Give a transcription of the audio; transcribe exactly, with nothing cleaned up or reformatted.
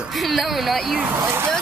No, not usually.